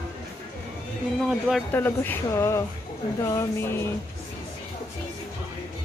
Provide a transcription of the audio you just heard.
May mga dwarf talaga siya. Ang dami.